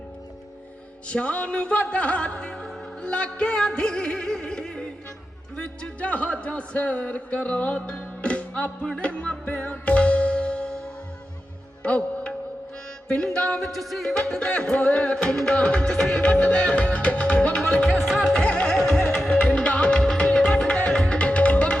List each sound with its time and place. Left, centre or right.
1.0 s music: left
11.8 s music: left
13.6 s music: centre
14.2 s music: centre
19.4 s music: left